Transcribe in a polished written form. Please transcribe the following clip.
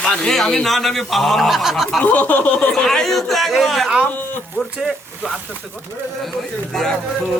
এই আমি না নামে পারলাম না। এই যে আম পড়ছে, একটু আস্তে আস্তে কর। দেখো।